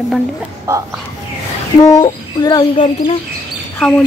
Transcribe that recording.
वो उधर आगे करके ना हम।